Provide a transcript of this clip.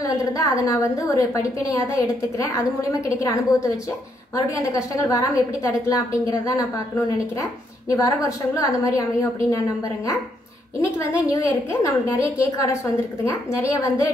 வந்திருந்தால் அதை நான் வந்து ஒரு படிப்பினையாக தான் எடுத்துக்கிறேன். அது மூலிமா கிடைக்கிற அனுபவத்தை வச்சு மறுபடியும் அந்த கஷ்டங்கள் வராமல் எப்படி தடுக்கலாம் அப்படிங்கிறத நான் பார்க்கணும்னு நினைக்கிறேன். இனி வர வருஷங்களும் அந்த மாதிரி அமையும் அப்படின்னு நான் நம்புகிறேங்க. இன்றைக்கி வந்து நியூ இயருக்கு நம்மளுக்கு நிறைய கேக் ஆர்டர்ஸ் வந்துருக்குதுங்க. நிறைய வந்து.